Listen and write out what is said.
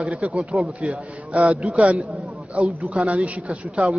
ئاگرەکە کۆنترۆڵ بکرێت. ئەو دوکانانیشی کە سووتاون.